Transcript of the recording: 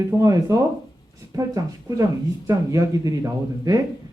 통하여서 18장, 19장, 20장 이야기들이 나오는데,